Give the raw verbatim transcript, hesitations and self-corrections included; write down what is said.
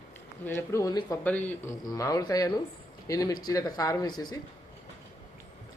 నేను ఎప్పుడు ఓన్లీ కొబ్బరి, మామిడికాయను, ఎండుమిర్చి లేదా కారం వేసేసి.